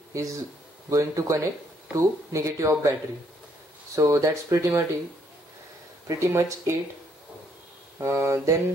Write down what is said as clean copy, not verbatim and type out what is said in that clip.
is going to connect to negative of battery. So that's pretty much it. Then